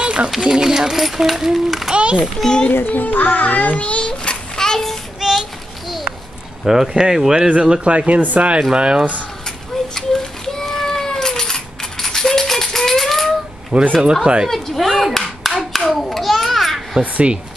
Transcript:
Oh, do you need help with that one? Here, can you videotape? Mommy, it's Ricky. Okay, what does it look like inside, Miles? What'd you get? Shake the turtle? What does it look like? A drum. A door. Yeah. Let's see.